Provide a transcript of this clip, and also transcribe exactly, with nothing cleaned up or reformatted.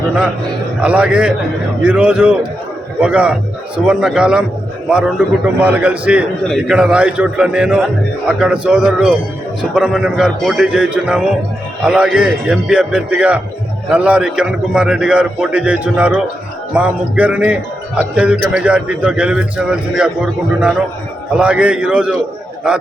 అలాగే ఈరోజు ఒక సువర్ణ కాలం. మా రెండు కుటుంబాలు కలిసి ఇక్కడ రాయచోట్ల నేను, అక్కడ సోదరుడు సుబ్రహ్మణ్యం గారు పోటీ చేయుచున్నాము. అలాగే ఎంపీ అభ్యర్థిగా నల్లారి కిరణ్ కుమార్ రెడ్డి గారు పోటీ చేస్తున్నారు. మా ముగ్గురిని అత్యధిక మెజార్టీతో గెలిపించవలసిందిగా కోరుకుంటున్నాను. అలాగే ఈరోజు నా.